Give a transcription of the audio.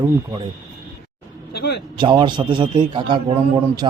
করে। যাওয়ার সাথে সাথেই কাকা গরম গরম চা।